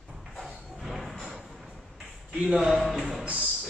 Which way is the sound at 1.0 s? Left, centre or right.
Centre.